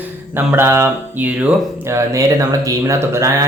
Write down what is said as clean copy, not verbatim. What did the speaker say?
നമ്മുടെ ഈ ഒരു നേരെ നമ്മുടെ ഗെയിമിനകത്തോട്ട്.